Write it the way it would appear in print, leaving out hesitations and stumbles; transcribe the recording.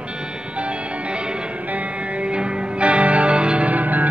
(no speech)